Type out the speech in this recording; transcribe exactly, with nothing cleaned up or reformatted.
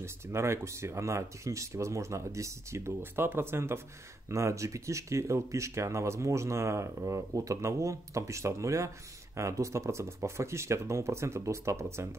На Райкусе она технически возможна от десяти до ста процентов, на джи пи ти-шке, эл пи-шке она возможна от одного, там пишется от нуля до ста процентов, фактически от одного процента до ста процентов.